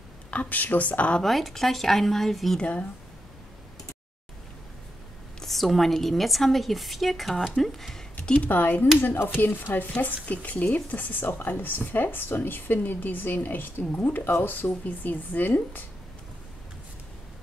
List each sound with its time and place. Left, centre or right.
0.3 s speech: left
1.2 s a woman's voice: centre
5.4 s a woman's voice: centre
8.5 s a woman's voice: left
14.3 s a woman's voice: left